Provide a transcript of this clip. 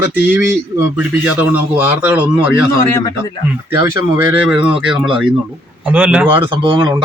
TV പിടിപ്പിക്കാത്തത് കൊണ്ട് നമുക്ക് വാർത്തകളൊന്നും അറിയാൻ സാധിക്കുന്നില്ല. അത്യാവശ്യം മൊബൈലിൽ വരുന്നതൊക്കെ നമ്മൾ അറിയുന്നുള്ളൂ. അതുമല്ല, ഒരുപാട് സംഭവങ്ങളുണ്ട്.